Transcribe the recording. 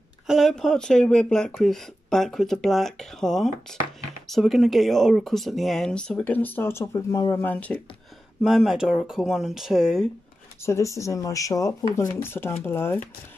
Hello, part two. We're back with the black heart. So we're going to get your oracles at the end. So we're going to start off with my Romantic Mermaid Oracle 1 and 2. So this is in my shop. All the links are down below.